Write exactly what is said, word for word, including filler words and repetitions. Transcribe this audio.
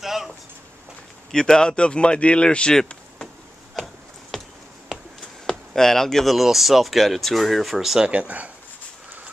Get out of my dealership. All right, I'll give the little self-guided tour here for a second.